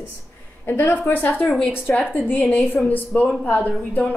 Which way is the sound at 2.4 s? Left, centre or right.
Centre.